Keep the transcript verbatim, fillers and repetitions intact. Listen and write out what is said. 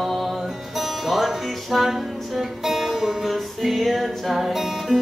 อนก่อนที่ฉันจะพูดว่าเสียใจ